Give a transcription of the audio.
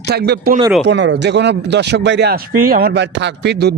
থাকবে 15। 15। যে কোনো দর্শক বাইরে আসবি, আমার বাড়ি থাকবি, দুধ।